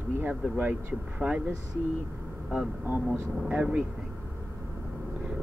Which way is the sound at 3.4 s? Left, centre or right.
Right.